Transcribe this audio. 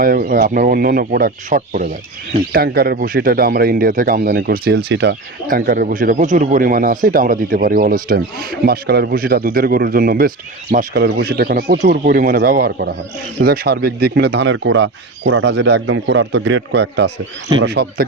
আপনার অন্য অন্য প্রোডাক্ট শর্ট পড়ে যায়। ট্যাঙ্কারের ভুসিটা এটা আমরা ইন্ডিয়া থেকে আমদানি করছি, এলসিটা ট্যাঙ্কারের ভুসিটা প্রচুর পরিমাণে আছে, এটা আমরা দিতে পারি অলওয়েজ টাইম। মাসকালের ভুসিটা দুধের গরুর জন্য বেস্ট, মাসকালের ভুসিটা এখানে প্রচুর পরিমাণে ব্যবহার করা হয়। তো যাক, সার্বিক দিক মিলে ধানের কোড়াটা যেটা একদম কোড়ার তো গ্রেড কয়েকটা আছে, আমরা সব থেকে।